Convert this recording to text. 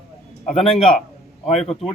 అదనంగా మా యొక్క తోటి.